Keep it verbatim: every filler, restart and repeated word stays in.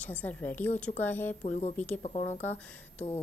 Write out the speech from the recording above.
अच्छा सा रेडी हो चुका है फूल गोभी के पकौड़ों का। तो।